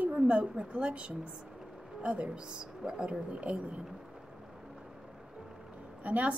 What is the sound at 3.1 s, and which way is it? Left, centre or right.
Speech, right.